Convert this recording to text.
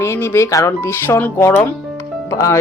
নিবে, কারণ ভীষণ গরম।